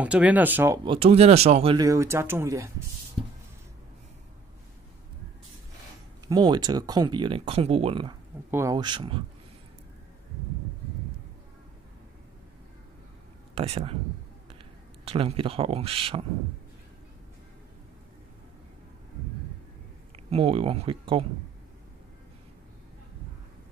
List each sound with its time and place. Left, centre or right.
0.0 s speech: centre
0.9 s speech: centre
6.2 s speech: centre
13.6 s speech: centre
15.0 s speech: centre
20.2 s speech: centre